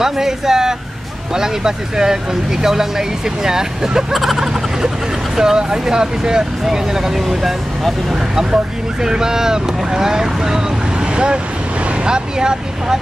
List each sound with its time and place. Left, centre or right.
0.0 s vehicle: centre
1.3 s speech: centre
4.1 s speech: centre
4.8 s speech: centre
8.1 s speech: centre